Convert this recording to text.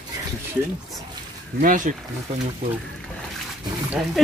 Крещенец? Мячик никто не уплыл.